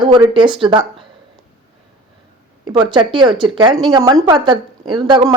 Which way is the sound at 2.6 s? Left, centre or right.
Centre.